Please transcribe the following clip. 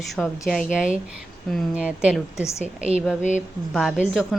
সব জায়গায় তেল উঠতেছে। এইভাবে বাবেল যখন।